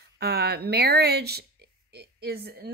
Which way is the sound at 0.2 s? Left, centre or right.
Right.